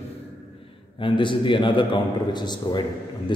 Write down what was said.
And this is the another counter which is provided on this.